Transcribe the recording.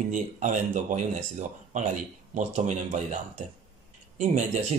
Quindi avendo poi un esito magari molto meno invalidante. In media ci